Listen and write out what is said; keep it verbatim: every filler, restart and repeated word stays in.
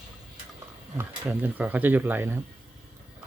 เติมจนกว่าเขาจะหยุดไหลนะครับ